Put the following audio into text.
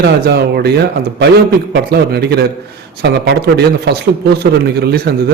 இளையராஜாவுடைய அந்த பயோபிக் படத்தில் அவர் நடிக்கிறார். ஸோ அந்த படத்தோடைய அந்த first look poster இன்னைக்கு ரிலீஸ் ஆனது.